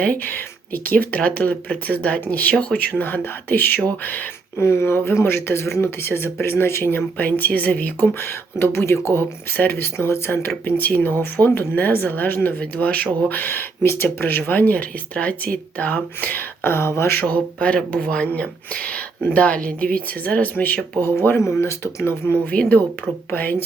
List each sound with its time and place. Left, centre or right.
0.0 s speech: left
4.5 s speech: left
7.2 s speech: left
8.2 s speech: left
17.2 s speech: left
21.0 s speech: left
23.3 s speech: left